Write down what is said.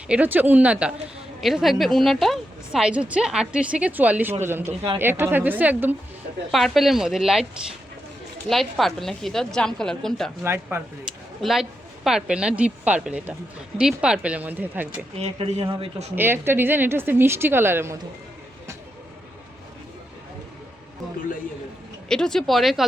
এটা হচ্ছে উন্নাটা, এটা থাকবে উন্নাটা, সাইজ হচ্ছে 38 থেকে 44 পর্যন্ত। একটা থাকতেছে একদম পার্পেলের মধ্যে, light light purple নাকি এটা জাম কালার, কোনটা? Light purple. Light purple না ডিপ পার্পেল? এটা ডিপ পার্পেলের মধ্যে থাকবে। এই একটা ডিজাইন হবে, এটা সুন্দর। এই একটা ডিজাইন, এটা হচ্ছে মিষ্টি কালারের মধ্যে। এটা হচ্ছে পরের।